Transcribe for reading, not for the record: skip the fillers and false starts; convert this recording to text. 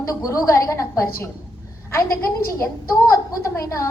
గురువు గారిగా నాకు పరిచయం. ఆయన దగ్గర నుంచి ఎంతో అద్భుతమైన.